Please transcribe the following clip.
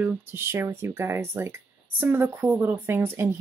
To share with you guys like some of the cool little things in